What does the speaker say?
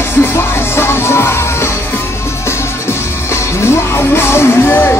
To find some time. Wow, wow, yeah.